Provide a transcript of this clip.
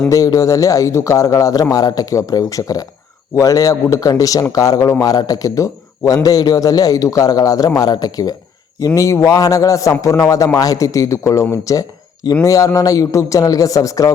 ಒಂದೇ ವಿಡಿಯೋದಲ್ಲಿ ಐದು ಕಾರ್ಗಳಾದರೆ ಮಾರಾಟಕ್ಕಿವೆ ಪ್ರಿಯ ವೀಕ್ಷಕರೇ. ಒಳ್ಳೆಯ ಗುಡ್ ಕಂಡೀಷನ್ ಕಾರ್ಗಳು ಮಾರಾಟಕ್ಕಿದ್ದು, ಒಂದೇ ವಿಡಿಯೋದಲ್ಲಿ ಐದು ಕಾರ್ಗಳಾದರೆ ಮಾರಾಟಕ್ಕಿವೆ. ಇನ್ನು ಈ ವಾಹನಗಳ ಸಂಪೂರ್ಣವಾದ ಮಾಹಿತಿ ತಿಳಿದುಕೊಳ್ಳುವ ಮುಂಚೆ, ಇನ್ನೂ ಯಾರು ನನ್ನ ಯೂಟ್ಯೂಬ್ ಚಾನಲ್ಗೆ ಸಬ್ಸ್ಕ್ರೈಬ್.